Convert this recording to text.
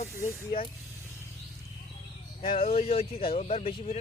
কি হয়? হ্যাঁ, ওই ঠিক আছে, ওবার বেশি।